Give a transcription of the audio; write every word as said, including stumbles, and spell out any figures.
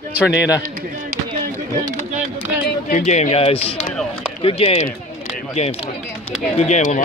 It's for Nina. Good game, guys. Good game. Good game. Good game, Lamar.